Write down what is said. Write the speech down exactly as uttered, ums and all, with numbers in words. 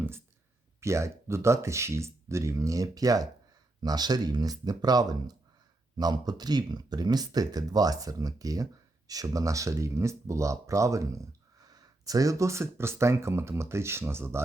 п'ять додати шість дорівнює п'ять. Наша рівність неправильна. Нам потрібно перемістити два сірники, щоб наша рівність була правильною. Це є досить простенька математична задача.